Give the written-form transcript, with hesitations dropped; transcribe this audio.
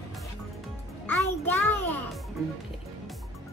I got it. Okay.